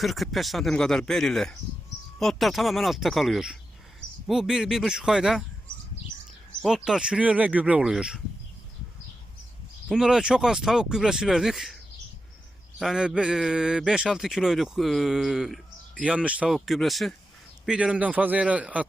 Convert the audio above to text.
40-45 santim kadar bel ile. Otlar tamamen altta kalıyor. Bu 1-1,5 ayda otlar çürüyor ve gübre oluyor. Bunlara çok az tavuk gübresi verdik. Yani 5-6 kiloydu yanmış tavuk gübresi. Bir dönümden fazla yere.